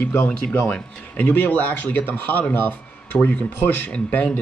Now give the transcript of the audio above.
Keep going, keep going. And you'll be able to actually get them hot enough to where you can push and bend.